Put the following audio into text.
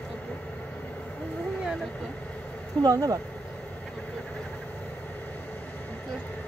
Allah'ım yarabbim. Kulağına bak. Otur.